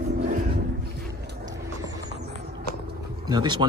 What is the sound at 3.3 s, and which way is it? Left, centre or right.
Speech, centre.